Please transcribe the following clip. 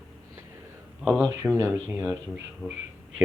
Allah cümlemizin yardımcısı olsun.